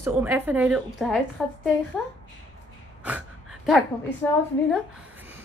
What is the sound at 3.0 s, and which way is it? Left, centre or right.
Gasp, centre.